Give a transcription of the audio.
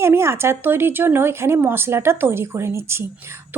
আমি আচার তৈরির জন্য এখানে মশলাটা তৈরি করে নিচ্ছি। তো।